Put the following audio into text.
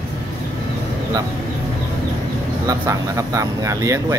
รับสั่งนะครับตามงานเลี้ยงด้วย